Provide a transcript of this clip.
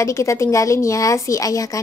Tadi kita tinggalin ya si ayah.